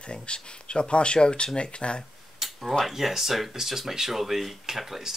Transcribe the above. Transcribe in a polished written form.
Things. So I'll pass you over to Nick now. Right, yeah, so let's just make sure the calculator's